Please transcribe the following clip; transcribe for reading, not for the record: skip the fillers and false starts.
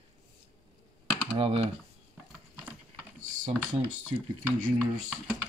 Rather, Samsung stupid engineers.